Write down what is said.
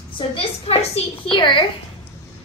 So this car seat here